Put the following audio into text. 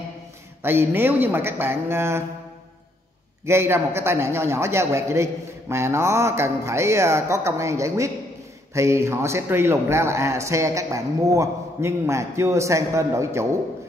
Tại vì nếu như mà các bạn gây ra một cái tai nạn nho nhỏ va quẹt gì đi mà nó cần phải có công an giải quyết thì họ sẽ truy lùng ra là xe các bạn mua nhưng mà chưa sang tên đổi chủ.